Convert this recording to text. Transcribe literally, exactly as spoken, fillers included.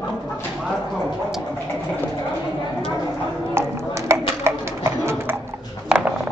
Marko.